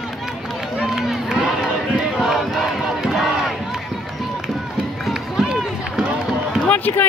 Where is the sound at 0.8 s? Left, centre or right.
Centre.